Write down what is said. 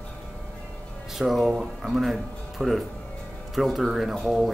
So I'm going to put a filter in a hole.